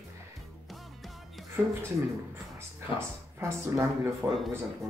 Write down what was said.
15 Minuten fast. Krass. Fast so lang wie eine Folge Wizard.